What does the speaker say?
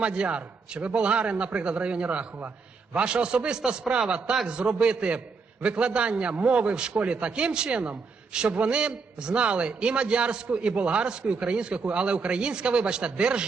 Мадяр, чи ви болгарин, наприклад, в районі Рахова, ваша особиста справа так зробити викладання мови в школі таким чином, щоб вони знали і мадярську, і болгарську, і українську, але українська, вибачте, держава.